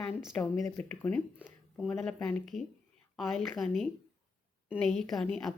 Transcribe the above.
Pan stove మీద పెట్టుకుని పొంగడాల ప్యాన్కి ఆయిల్ కానీ నెయ్యి కానీ.